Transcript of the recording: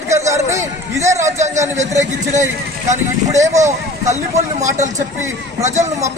గారిని ఇదే రాజ్యాంగాన్ని వ్యతిరేకించినాయి. కానీ ఇప్పుడేమో కల్లిపొల్లి మాటలు చెప్పి ప్రజలను.